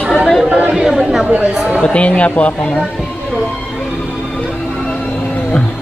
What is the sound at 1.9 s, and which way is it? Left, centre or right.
Speech, left.